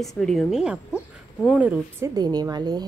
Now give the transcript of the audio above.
इस वीडियो में आपको पूर्ण रूप से देने वाले हैं।